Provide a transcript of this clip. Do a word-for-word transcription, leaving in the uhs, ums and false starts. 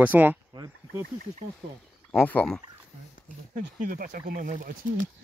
Poisson, hein. Ouais, pas plus, je pense pas. En forme. Ouais. Il veut pas ça comme un abruti.